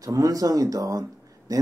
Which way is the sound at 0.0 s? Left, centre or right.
Right.